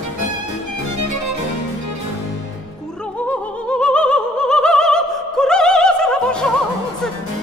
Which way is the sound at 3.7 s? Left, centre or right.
Centre.